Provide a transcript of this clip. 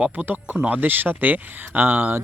কপোতাক্ষ নদের সাথে।